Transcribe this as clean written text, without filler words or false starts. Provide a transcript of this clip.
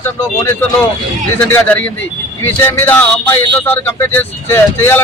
రాష్ట్రంలో భువనేశ్వర్లో రీసెంట్ గా జరిగింది. ఈ విషయం మీద ఆ అమ్మాయి ఎన్నోసార్లు కంప్లైంట్ చేయాలని.